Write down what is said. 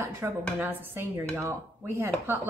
Got in trouble when I was a senior, y'all. We had a potluck.